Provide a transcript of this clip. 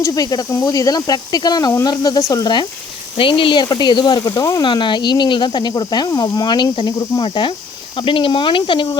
போய் கிடக்கும்போது இதெல்லாம் ப்ராக்டிக்கலாக நான் உணர்ந்ததை சொல்கிறேன். ரெயின் லில்லியாக இருக்கட்டும், எதுவாக இருக்கட்டும், நான் ஈவினிங்கில் தான் தண்ணி கொடுப்பேன். மார்னிங் தண்ணி கொடுக்க மாட்டேன். அப்படி நீங்கள் மார்னிங் தண்ணி கொடுக்க.